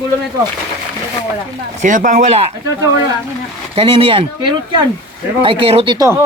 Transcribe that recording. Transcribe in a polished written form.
Kulang ito. Sino pang wala? Ito, wala. Kanino yan? Kerot yan. Ay, kay Ruth ito.